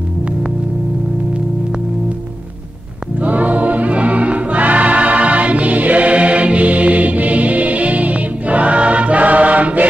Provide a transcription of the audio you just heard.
Tumfanyie nini mtoto?